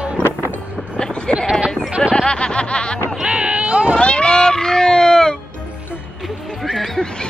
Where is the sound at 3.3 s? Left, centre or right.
Right.